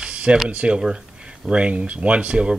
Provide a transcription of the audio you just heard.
7 silver rings, 1 silver